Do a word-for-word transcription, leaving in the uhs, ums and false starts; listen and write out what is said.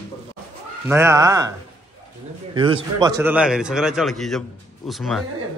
नया ये तो पाछे तो लाग रही सकरा चढ़ की जब उसमें।